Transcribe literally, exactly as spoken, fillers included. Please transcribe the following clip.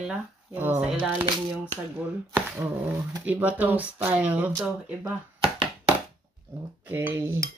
Oh. Yung sa ilalim yung sagol. Oo. Iba tong style. Ito, iba. Okay.